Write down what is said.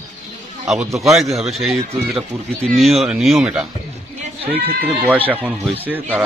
আবদ্ধ করাইতে হবে, সেই তো যেটা প্রকৃতির নিয়ম এটা, সেই ক্ষেত্রে বয়স এখন হয়েছে, তারা।